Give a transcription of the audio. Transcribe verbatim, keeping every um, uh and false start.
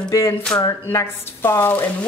Bin for next fall and